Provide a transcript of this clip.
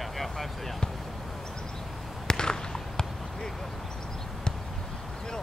Yeah, 5-6. Yeah. Here you go. Middle.